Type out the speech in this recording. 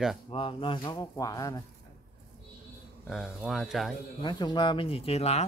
Vâng, đây nó có quả ra này. À, hoa trái. Nói chung là mình chỉ chế lá.